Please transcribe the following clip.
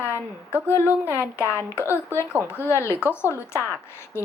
น ก็เพื่อนร่วมงานกัน ก็เออเพื่อนของเพื่อน หรือก็คนรู้จักอย่าง